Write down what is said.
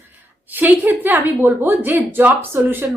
সেই ক্ষেত্রে আমি বলবো যে জব সলিউশন।